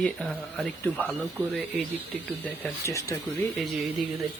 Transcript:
আরেকটু ভালো করে এই দিকটা একটু দেখার চেষ্টা করি। এই যে এইদিকে।